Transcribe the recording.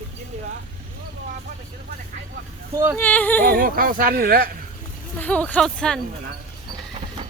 โอ้หัวเข้าสั้นนี่แหละ โอ้เข้าสั้น.